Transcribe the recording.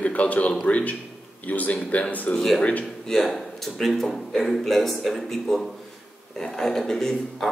A cultural bridge, using dance as a bridge? Yeah, to bring from every place, every people. I believe.